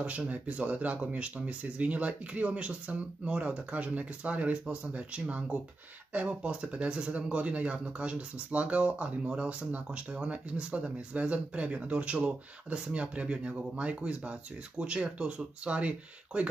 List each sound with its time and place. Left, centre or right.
0.3 s speech: right